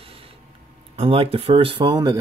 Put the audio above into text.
Unlike the first phone that